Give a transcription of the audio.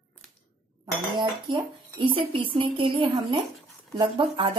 पानी ऐड किया। इसे पीसने के लिए हमने लगभग आधा